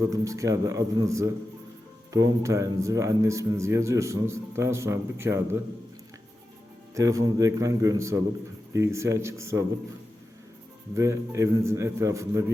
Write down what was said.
Hazırladığımız kağıda adınızı, doğum tarihinizi ve anne isminizi yazıyorsunuz. Daha sonra bu kağıdı telefonunuzda ekran görüntüsü alıp, bilgisayar çıktısı alıp ve evinizin etrafında bir